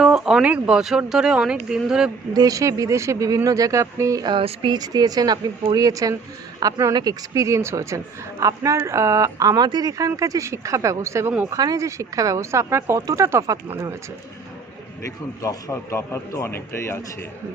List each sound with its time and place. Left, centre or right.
0.0 s a sound: centre
0.7 s speech: centre
2.3 s speech: right
4.2 s a sound: right
4.8 s a woman's voice: right
11.5 s a woman's voice: right
15.0 s a man's voice: left